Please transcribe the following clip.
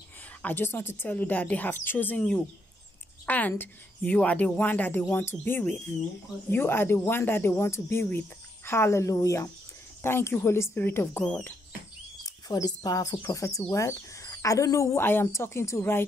I just want to tell you that they have chosen you, and you are the one that they want to be with. You are the one that they want to be with. Hallelujah. Thank you, Holy Spirit of God, for this powerful prophetic word. I don't know who I am talking to right